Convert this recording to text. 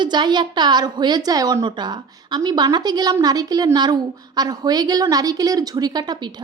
যাই একটা আর হয়ে যায় অন্যটা। আমি বানাতে গেলাম নারিকেলের নাড়ু আর হয়ে গেল নারিকেলের ঝুড়ি কাটা পিঠা।